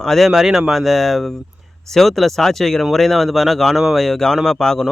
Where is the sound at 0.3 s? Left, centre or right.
Centre.